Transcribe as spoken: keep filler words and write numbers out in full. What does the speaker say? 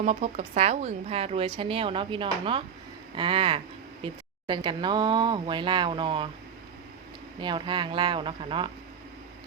มาพบกับสาวหวึงพารวย Channel เนาะพี่น้องเนาะอ่าเป็นจังกันเนาะหวยลาวเนาะ แนวทางลาวเนาะค่ะเนาะ